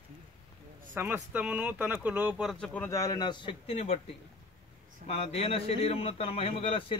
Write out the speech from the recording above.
సమస్తమును తనకు లోపరచుకుని జాలిన శక్తిని బట్టి మన దీన శరీరమును తన మహిమగల శరీరం.